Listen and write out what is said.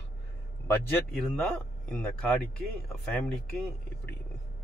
Budget இருந்தால் இந்த காடிக்கு ஃபேமிலிக்கு இப்படி.